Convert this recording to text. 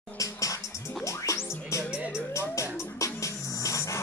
There you go, get into it. Fuck them.